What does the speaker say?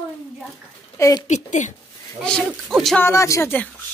Oyuncak. Evet, bitti. Şimdi uçağını aç hadi.